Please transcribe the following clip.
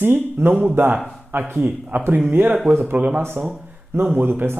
Se não mudar aqui a primeira coisa, a programação, não muda o pensamento.